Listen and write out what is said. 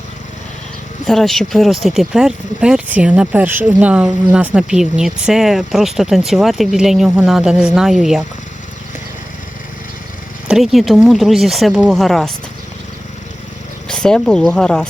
Зараз, щоб виростити перці у нас на півдні, це просто танцювати біля нього треба, не знаю як. 3 дні тому, друзі, все було гаразд. Все було гаразд.